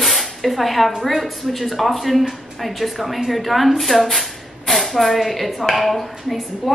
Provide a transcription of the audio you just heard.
If I have roots, which is often, I just got my hair done, so that's why it's all nice and blonde.